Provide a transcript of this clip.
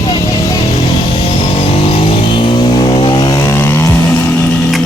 (no speech)